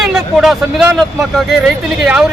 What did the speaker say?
ಕೂಡ ಸಂವಿಧಾನಾತ್ಮಕವಾಗಿ ರೈತನಿಗೆ ಯಾವ.